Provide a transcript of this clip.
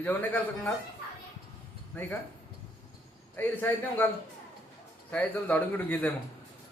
जेवण नाही करायचं का मग आज? नाही का? ऐ, शाळेत नाही घाल, शाळेत जाऊन झाडून बिडून घ्यायचंय मग.